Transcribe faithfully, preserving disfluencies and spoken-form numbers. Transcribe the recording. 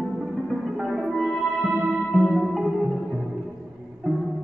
(no speech)